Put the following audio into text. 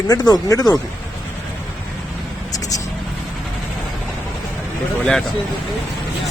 ഇങ്ങോട്ട് നോക്ക്, ഇങ്ങോട്ട് നോക്ക്. അടിപൊളിയാട്ടോ.